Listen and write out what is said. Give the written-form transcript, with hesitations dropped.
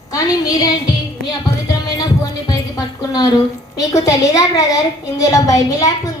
కానీ మీరేంటి మీ అపవిత్రమైన ఫోన్ని పైకి పట్టుకున్నారు? మీకు తెలీదా బ్రదర్, ఇందులో బైబిల్ యాప్ ఉంది.